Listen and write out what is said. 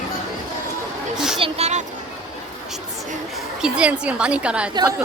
BGM 깔아줘. BGM 지금 많이 깔아야 돼. 자꾸.